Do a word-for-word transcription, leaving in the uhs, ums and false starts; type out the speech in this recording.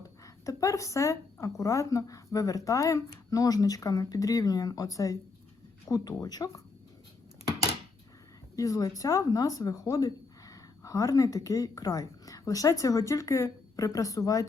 Тепер все акуратно вивертаємо, ножничками підрівнюємо оцей куточок. І з лиця в нас виходить гарний такий край. Лише цього тільки припрасувати.